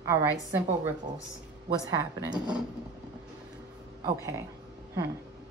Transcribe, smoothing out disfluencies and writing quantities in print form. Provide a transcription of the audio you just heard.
All right, simple ripples. What's happening? Okay.